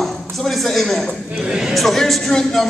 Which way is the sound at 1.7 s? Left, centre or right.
Centre.